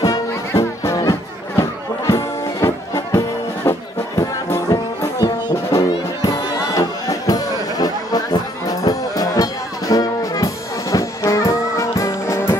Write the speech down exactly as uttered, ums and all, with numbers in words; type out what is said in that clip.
(no speech)